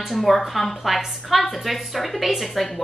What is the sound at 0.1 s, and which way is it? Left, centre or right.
A woman's voice, centre.